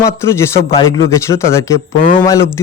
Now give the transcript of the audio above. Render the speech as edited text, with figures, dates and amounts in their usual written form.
মাত্র যেসব গাড়িগুলো গেছিলো তাদেরকে 15 মাইল অবধি।